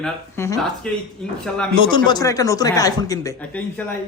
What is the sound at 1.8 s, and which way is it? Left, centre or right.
Speech, centre.